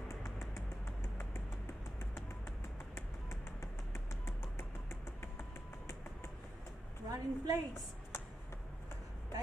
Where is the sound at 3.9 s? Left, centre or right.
Left.